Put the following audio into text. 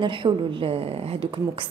نرحولو هذوك المكسرات.